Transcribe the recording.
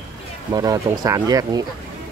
มารอตรงสามแยกนี้